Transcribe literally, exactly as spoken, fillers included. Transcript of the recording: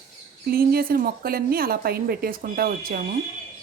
Clean చేసిన మొక్కలన్నీ అలా పైన పెట్టేసుకుంటా వచ్చాము.